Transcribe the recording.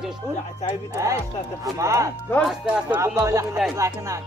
চাইবি তো আস্তে আস্তে। আমার আস্তে আস্তে কমা কমি নাই। রাখে না।